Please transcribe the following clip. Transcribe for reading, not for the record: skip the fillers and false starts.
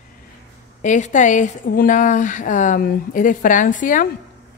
Esta es de Francia.